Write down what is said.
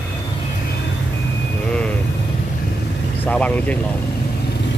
Sa wăng jih lŏ.